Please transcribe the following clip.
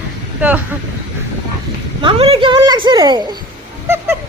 তো মামুনি কেমন লাগছে রে?